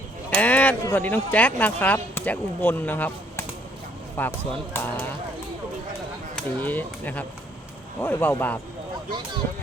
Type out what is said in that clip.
แอดสวัสดีน้องแจ็คนะครับ แจ็คอุบลนะครับ ฝากสวนป่า ตีนะครับ โอ้ยเบาบาป